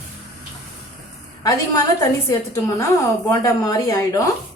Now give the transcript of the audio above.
அதிகமான தண்ணி சேர்த்துட்டோம்னா போண்டா மாதிரி ஆகிடும்.